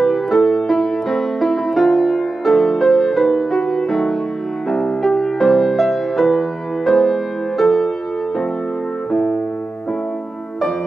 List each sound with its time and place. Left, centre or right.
0.0 s music: centre
9.1 s piano: centre